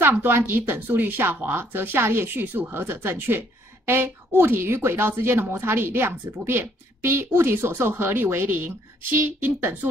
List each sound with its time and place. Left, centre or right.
0.0 s a woman's voice: right